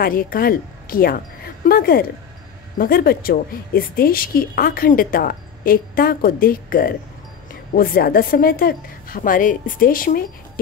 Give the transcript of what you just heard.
कार्यकाल किया। मगर बच्चों, इस देश की अखंडता, एकता को देखकर वो ज़्यादा समय तक हमारे इस देश में।